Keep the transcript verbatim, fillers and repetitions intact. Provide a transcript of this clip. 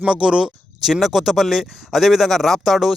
ఆత్మకూరు, చిన్న కొత్తపల్లి, అదేవిధంగా రాప్తాడు.